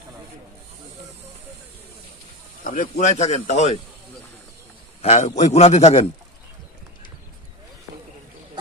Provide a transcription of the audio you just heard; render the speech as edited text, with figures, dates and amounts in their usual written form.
আপনি কোনায় থাকেন তাহলে? হ্যাঁ, ওই কোনাতে থাকেন।